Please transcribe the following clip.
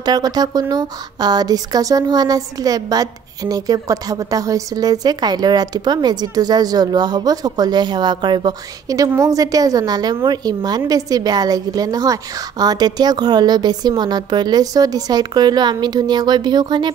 তাৰ কথা কোনো ডিছকাশ্যন হোৱা নাছিলে, বাট এনেকৈ কথা পতা হৈছিলে যে কাইলৈ ৰাতিপুৱা মেজিটো জাষ্ট জ্বলোৱা হ'ব, সকলোৱে সেৱা কৰিব। কিন্তু মোক যেতিয়া জনালে, মোৰ ইমান বেছি বেয়া লাগিলে নহয়। তেতিয়া ঘৰলৈ বেছি মনত পৰিলে। চ' ডিচাইড কৰিলোঁ আমি ধুনীয়াকৈ বিহুখনে।